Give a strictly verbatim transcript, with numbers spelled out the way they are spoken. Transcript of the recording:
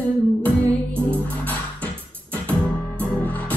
Away.